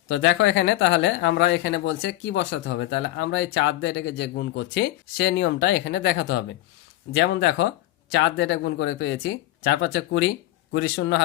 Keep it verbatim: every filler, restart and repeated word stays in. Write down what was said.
তো দেখো এখানে তাহলে আমরা এখানে বলছে কি বসাতে হবে, তাহলে আমরা এই চার দিয়ে এটাকে যে গুণ করছি সে নিয়মটা এখানে দেখাতে হবে। যেমন দেখো চার দিয়ে এটা গুণ করে পেয়েছি চার পাঁচে কুড়ি, কুড়ি শূন্য।